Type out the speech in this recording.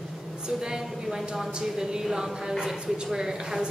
So then we went on to the Lilong houses, which were housing.